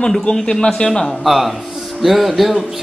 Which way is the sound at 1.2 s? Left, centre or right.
Centre.